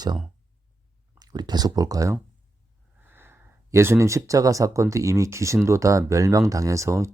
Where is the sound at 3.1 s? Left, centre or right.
Right.